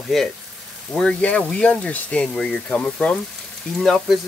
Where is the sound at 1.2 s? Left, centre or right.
Centre.